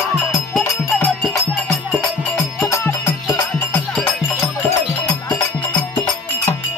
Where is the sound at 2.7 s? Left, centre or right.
Left.